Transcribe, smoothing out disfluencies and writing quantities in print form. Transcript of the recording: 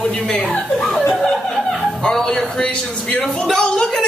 What do you mean? Aren't all your creations beautiful? No, look at